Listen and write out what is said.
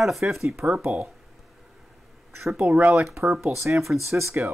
Out of 50, purple. Triple relic purple, San Francisco.